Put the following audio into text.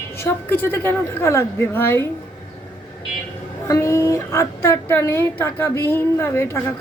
সব কিছুতে কেন টাকা লাগবে ভাই? আমি আত্মার টানে টাকাবিহীনভাবে টাকা।